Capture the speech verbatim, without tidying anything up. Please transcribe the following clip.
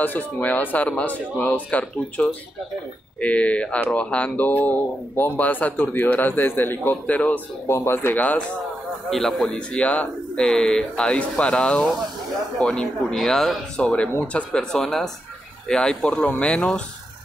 Sus nuevas armas, sus nuevos cartuchos, eh, arrojando bombas aturdidoras desde helicópteros, bombas de gas, y la policía eh, ha disparado con impunidad sobre muchas personas. Eh, hay por lo menos